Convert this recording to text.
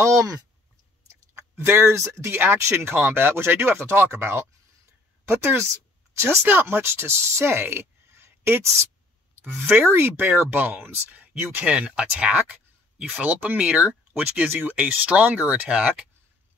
There's the action combat, which I do have to talk about, but there's just not much to say. It's very bare bones. You can attack, you fill up a meter, which gives you a stronger attack.